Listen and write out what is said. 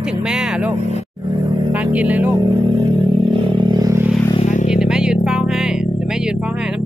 ถึงแม่ลูก ลานกินเลยลูก ลานกินเดี๋ยวแม่ยืนเฝ้าให้เดี๋ยวแม่ยืนเฝ้าให้น้ำ